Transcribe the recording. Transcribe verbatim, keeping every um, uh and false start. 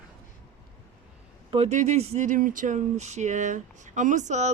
Patateslerimi çalmış ya. Ama sağ.